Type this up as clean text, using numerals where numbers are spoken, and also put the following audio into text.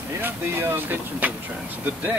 Yeah, the extension to the transom. The deck.